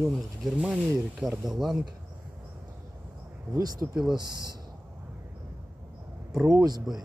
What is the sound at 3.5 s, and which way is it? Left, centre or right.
Speech, right.